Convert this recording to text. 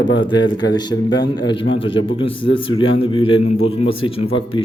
Merhaba değerli kardeşlerim, ben Ercüment Hoca. Bugün size Süryani büyülerinin bozulması için ufak bir